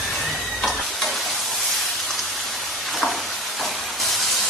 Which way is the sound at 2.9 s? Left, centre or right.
Centre.